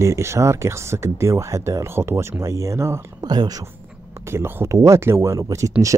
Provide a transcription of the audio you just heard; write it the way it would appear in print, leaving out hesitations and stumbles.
للاشهار كيخصك دير واحد الخطوات معينة. شوف، كاين لا خطوات لا والو. بغيتي تنشئ.